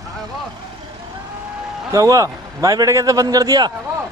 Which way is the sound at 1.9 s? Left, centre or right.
Right.